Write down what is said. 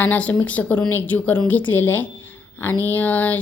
आणि असं मिक्स करून एकजीव करून घेतलेलं आहे. आणि.